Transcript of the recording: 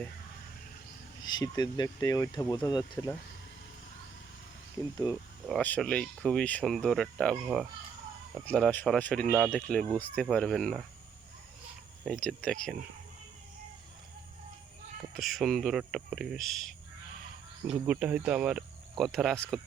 শীতের যে একটা ওইটা বোঝা যাচ্ছে না, কিন্তু আসলেই খুবই সুন্দর একটা আবহাওয়া। আপনারা সরাসরি না দেখলে বুঝতে পারবেন না। এই যে দেখেন কত সুন্দর একটা পরিবেশ। ঘুঘুটা হয়তো আমার কথার আজ।